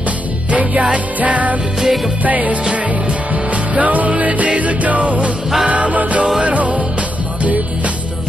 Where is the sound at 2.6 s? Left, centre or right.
Right.